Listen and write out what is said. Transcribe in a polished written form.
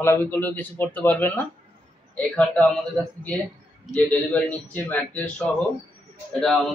লাফালাফি করলেও কিছু করতে পারবেন না। এই খাটটা আমাদের কাছ থেকে যে ডেলিভারি নিচ্ছে ম্যাট্রেস সহ, এটা আমাদের।